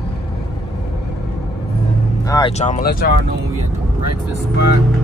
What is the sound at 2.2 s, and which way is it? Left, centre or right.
Speech, centre.